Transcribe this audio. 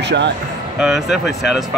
Shot. It's definitely satisfying.